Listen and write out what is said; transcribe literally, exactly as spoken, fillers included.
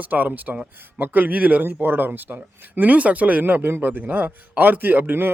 ஆரம்பிச்சிட்டாங்க. மக்கள் வீதியில் இறங்கி போராட ஆரம்பிச்சிட்டாங்க. இந்த நியூஸ் ஆக்சுவலாக என்ன அப்படின்னு பார்த்தீங்கன்னா, ஆர்த்தி அப்படின்னு.